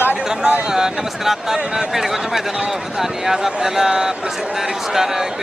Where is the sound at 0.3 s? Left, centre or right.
Centre.